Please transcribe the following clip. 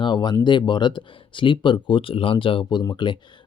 Vande Bharat sleeper coach launch ஆக போகுது மக்களே.